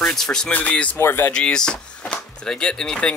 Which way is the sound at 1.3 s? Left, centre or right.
Centre.